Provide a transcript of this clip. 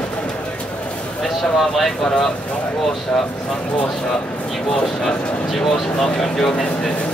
列車は前から4号車、3号車、2号車、1号車の4両編成です。